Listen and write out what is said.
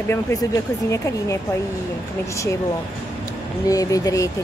Abbiamo preso due cosine carine e poi, come dicevo, le vedrete.